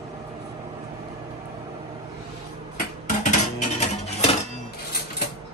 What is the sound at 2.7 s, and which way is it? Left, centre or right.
Dishes, left.